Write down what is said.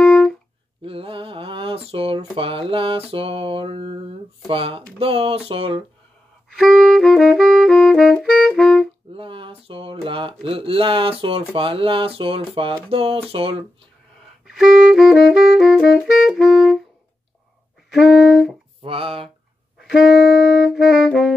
La, sol, fa, la, sol, fa, do, sol. La, sol, la, la, sol, fa, la, sol, fa, do, sol. Fa.